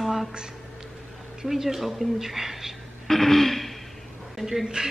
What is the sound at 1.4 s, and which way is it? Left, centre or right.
Speech, centre.